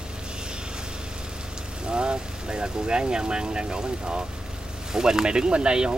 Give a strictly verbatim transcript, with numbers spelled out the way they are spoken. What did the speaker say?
Đó, đây là cô gái Nha Măng đang đổ bánh khọt. Hữu Bình mày đứng bên đây.